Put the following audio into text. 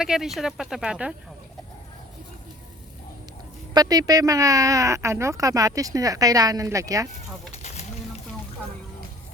Lagyan rin siya ng pataba doon? Pati pa yung mga ano, kamatis na kailangan ng lagyan. Opo. Mayroon po yung ano yung.